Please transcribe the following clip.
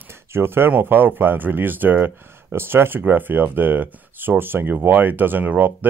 Geothermal power plant released their stratigraphy of the Svartsengi, why it doesn't erupt.